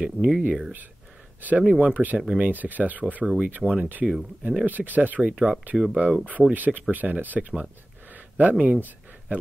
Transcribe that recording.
At New Year's, 71% remained successful through weeks 1 and 2, and their success rate dropped to about 46% at 6 months. That means at